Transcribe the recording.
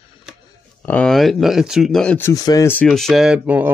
All right, nothing too fancy or shabby.